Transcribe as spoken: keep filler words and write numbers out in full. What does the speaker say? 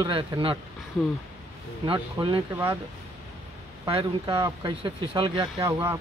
रहे थे नट। नट खोलने के बाद पैर उनका अब कैसे फिसल गया, क्या हुआ।